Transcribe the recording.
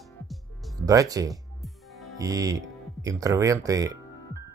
К дате и интервенты.